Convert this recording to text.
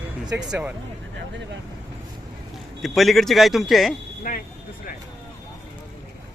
67. ती पलीकडची गाय तुमची आहे? नाही, दुसरा आहे.